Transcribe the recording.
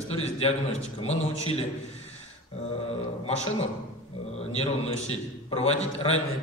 История с диагностикой. Мы научили машину, нейронную сеть, проводить раннюю.